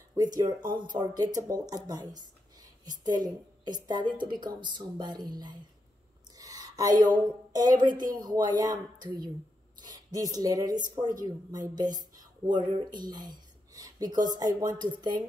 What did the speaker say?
With your unforgettable advice, Estelyn, study to become somebody in life. I owe everything who I am to you. This letter is for you, my best warrior in life, because I want to thank